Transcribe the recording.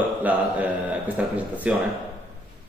Questa rappresentazione?